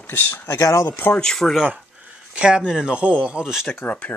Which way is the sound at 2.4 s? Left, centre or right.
Centre.